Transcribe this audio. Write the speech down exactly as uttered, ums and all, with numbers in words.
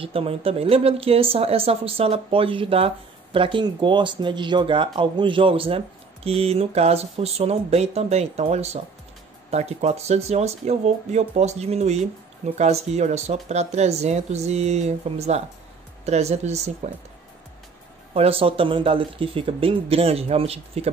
De tamanho também. Lembrando que essa, essa função ela pode ajudar para quem gosta, né, de jogar alguns jogos, né, que no caso funcionam bem também. Então olha só, tá aqui quatrocentos e onze e eu vou e eu posso diminuir, no caso aqui, olha só, para trezentos e, vamos lá, trezentos e cinquenta. Olha só o tamanho da letra que fica bem grande, realmente fica